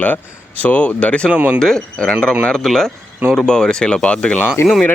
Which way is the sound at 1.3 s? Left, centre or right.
Right.